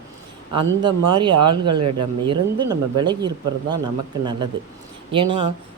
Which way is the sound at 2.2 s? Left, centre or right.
Centre.